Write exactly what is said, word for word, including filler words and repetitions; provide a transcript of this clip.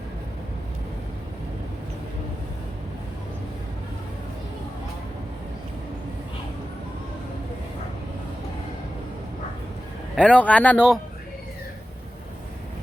Ayun o, kanan oh.